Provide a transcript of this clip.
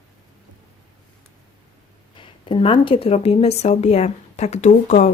Ten mankiet robimy sobie tak długo,